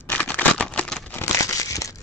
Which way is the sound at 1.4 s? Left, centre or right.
Left.